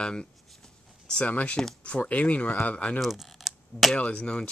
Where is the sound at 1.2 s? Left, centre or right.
Left.